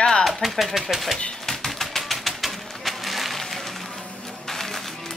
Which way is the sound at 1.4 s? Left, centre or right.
Centre.